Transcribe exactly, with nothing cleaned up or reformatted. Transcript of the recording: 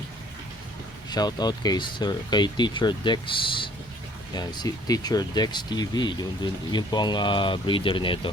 Shout out kay Sir, kay Teacher Dex. Yan, si Teacher Dex T V. Yun, yun, yun po ang uh, breeder nito.